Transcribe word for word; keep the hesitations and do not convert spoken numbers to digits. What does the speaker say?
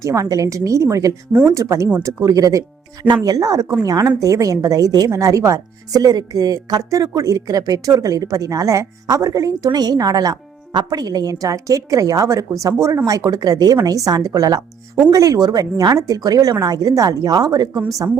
பாக்கியவான்கள் என்று நீதிமொழிகள் மூன்று பதிமூன்று கூறுகிறது. நம் எல்லாருக்கும் ஞானம் தேவை என்பதை தேவன் அறிவார். சிலருக்கு கர்த்தருக்குள் இருக்கிற பெற்றோர்கள் இருப்பதினால அவர்களின் துணையை நாடலாம். அப்படி இல்லை என்றால் கேட்கிற யாவருக்கும் சம்பூரணமாய் கொடுக்கிற தேவனை சார்ந்து கொள்ளலாம். உங்களில் ஒருவன் ஞானத்தில் குறையுள்ளவனாயிருந்தால் யாவருக்கும் சம்பூ.